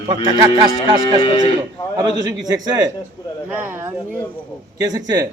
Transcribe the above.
কাজ কাজ কাজ করছে কেন? আবেদ হোসেন কি শেখছে? হ্যাঁ, কে শেখছে?